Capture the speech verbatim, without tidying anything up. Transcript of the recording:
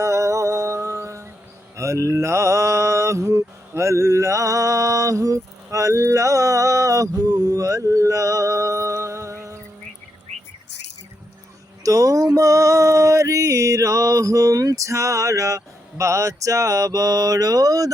আল্লাহু আল্লাহু আল্লাহু আল্লাহ। তোমারি রহম ছাড়া বাঁচা বড়।